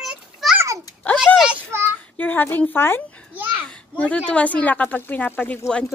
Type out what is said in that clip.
It's fun! Oh, shush! You're having fun? Yeah. Natutuwa sila kapag pinapaliguan ko.